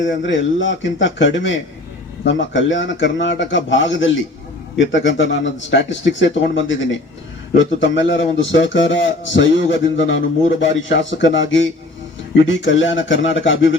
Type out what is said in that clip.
ಅಂದ್ರೆ ಎಲ್ಲಕ್ಕಿಂತ ಕಡಿಮೆ ನಮ್ಮ ಕಲ್ಯಾಣ ಕರ್ನಾಟಕ ಭಾಗದಲ್ಲಿ ಇರ್ತಕ್ಕಂಥ, ನಾನು ಸ್ಟ್ಯಾಟಿಸ್ಟಿಕ್ಸೇ ತಗೊಂಡು ಬಂದಿದ್ದೀನಿ. ಇವತ್ತು ತಮ್ಮೆಲ್ಲರ ಒಂದು ಸಹಕಾರ ಸಹಯೋಗದಿಂದ ನಾನು 3 ಬಾರಿ ಶಾಸಕನಾಗಿ ಇಡೀ ಕಲ್ಯಾಣ ಕರ್ನಾಟಕ ಅಭಿವೃದ್ಧಿ.